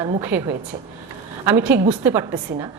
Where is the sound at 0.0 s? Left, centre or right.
Centre.